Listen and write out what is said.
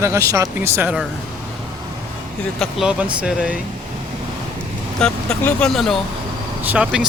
Nga shopping center. Didi Tacloban City. Tacloban, ano, shopping.